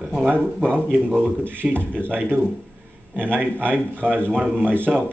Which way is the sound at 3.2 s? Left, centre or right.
Right.